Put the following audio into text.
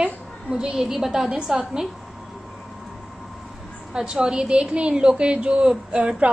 मुझे ये भी बता दें साथ में। अच्छा, और ये देख लें इन लोग के जो।